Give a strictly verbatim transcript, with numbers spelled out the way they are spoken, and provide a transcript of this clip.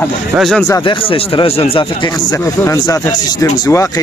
رجا نزاد خسش رجا نزاد خز نزاد خسش دم زواقي.